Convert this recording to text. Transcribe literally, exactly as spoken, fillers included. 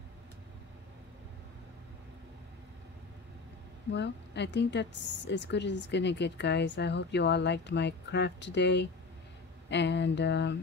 Well, I think that's as good as it's gonna get, guys. I hope you all liked my craft today, and um,